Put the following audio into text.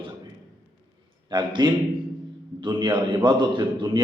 যাবে। একদিন দুনিয়ার এবাদতের দুনিয়া।